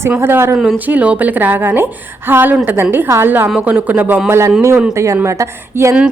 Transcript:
సింహద్వారం నుంచి లోపలికి రాగానే హాల్ ఉంటుందండి. హాల్లో అమ్మ కొనుక్కున్న బొమ్మలన్నీ ఉంటాయి అన్నమాట. ఎంత